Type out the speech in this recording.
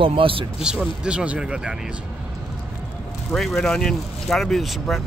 Mustard. This one's gonna go down easy. Great red onion. Got to be the Sabrett